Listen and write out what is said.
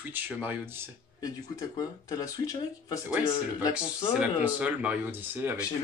Switch Mario Odyssey. Et du coup, t'as quoi? T'as la Switch avec? Enfin, c'était Ouais, c'est le la console. C'est la console Mario Odyssey avec.